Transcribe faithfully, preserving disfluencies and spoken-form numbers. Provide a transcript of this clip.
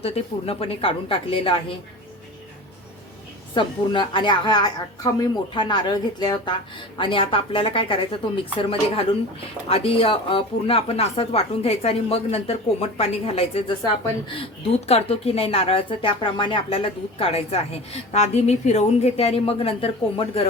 ते पूर्णपणे काढून टाकलेलं आहे संपूर्ण. आणि हा अख्खा मी मोठा नारळ घेतला होता. आणि आता आपल्याला काय करायचं, तो मिक्सरमध्ये घालून आधी पूर्ण आपण असाच वाटून घ्यायचा आणि मग नंतर कोमट पाणी घालायचं. जसं आपण दूध काढतो की नाही नारळाचं, त्याप्रमाणे आपल्याला दूध काढायचं आहे. तर आधी मी फिरवून घेते आणि मग नंतर कोमट गरम.